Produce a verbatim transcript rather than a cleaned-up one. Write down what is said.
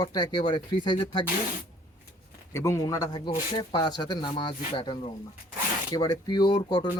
একেবারে ফ্রি সাইজের থাকবে এবং ওড়নাটা থাকবে হচ্ছে পাঁচ হাতের নামাজি প্যাটার্নের ওড়না, একেবারে পিওর কটন।